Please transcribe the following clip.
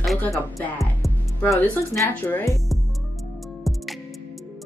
I look like a bat. Bro, this looks natural, right?